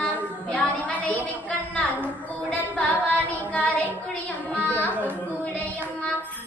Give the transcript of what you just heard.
வியாதிமலை வெக்கண்ணால் Mukkudal Bhavani காரைக்குடியம்மா கொக்குடையம்மா.